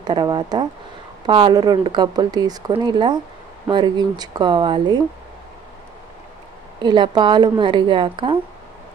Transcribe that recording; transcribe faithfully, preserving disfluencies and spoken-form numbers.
తర్వాత పాలు రెండు కప్పులు తీసుకొని ఇలా మరిగించుకోవాలి. ఇలా పాలు మరిగాక.